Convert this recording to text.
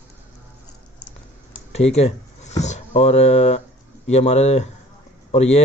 ठीक है। और ये हमारे और ये।